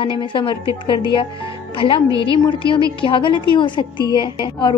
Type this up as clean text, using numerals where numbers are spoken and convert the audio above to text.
में समर्पित कर दिया। भला मेरी मूर्तियों में क्या गलती हो सकती है? और।